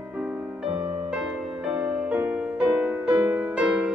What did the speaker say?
(no speech)